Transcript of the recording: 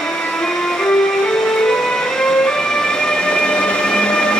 (no speech)